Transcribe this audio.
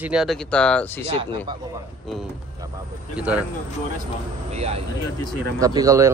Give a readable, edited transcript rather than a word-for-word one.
Sini ada kita sisip nih. Kita. Tapi kalau yang